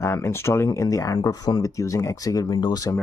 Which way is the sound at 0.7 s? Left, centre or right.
Left.